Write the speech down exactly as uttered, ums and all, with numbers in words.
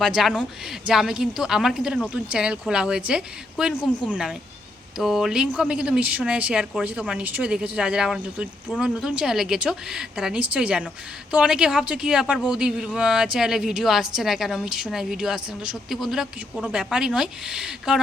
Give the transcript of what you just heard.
বা জানো যে আমি কিন্তু আমার কিন্তু একটা নতুন চ্যানেল খোলা হয়েছে কুইন কুমকুম নামে। তো লিঙ্কও আমি কিন্তু মিষ্টি সোনায় শেয়ার করেছি, তোমরা নিশ্চয়ই দেখেছো। যারা যারা আমার নতুন পুরনো নতুন চ্যানেলে গেছো তারা নিশ্চয়ই জানো। তো অনেকে ভাবছো কী ব্যাপার বৌদি চ্যানেলে ভিডিও আসছে না কেন, মিষ্টি সোনায় ভিডিও আসছে না। তো সত্যি বন্ধুরা কিছু কোনো ব্যাপারই নয়, কারণ।